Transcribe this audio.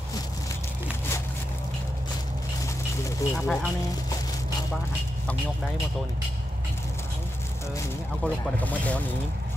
เอาไปเอาแน่ เอาบ้า ต้องยกได้หมดตัวนี่ เออ นี่ เอาก็ลงก่อนก็หมดแล้วนี่